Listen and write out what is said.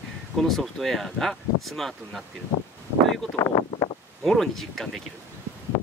このソフトウェアがスマートになっているということをもろに実感できる。